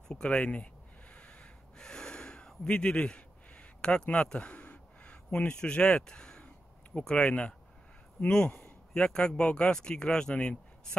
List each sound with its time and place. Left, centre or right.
0.1 s speech: centre
1.1 s a sound: left
7.0 s a man's voice: centre